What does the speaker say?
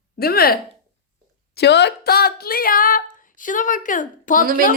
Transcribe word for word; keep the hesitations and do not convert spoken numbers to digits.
Değil mi? Çok tatlı ya. Şuna bakın. Bunu Patlamış.